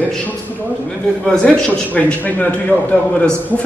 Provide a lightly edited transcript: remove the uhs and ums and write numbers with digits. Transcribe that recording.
Selbstschutz bedeutet. Wenn wir über Selbstschutz sprechen, sprechen wir natürlich auch darüber, dass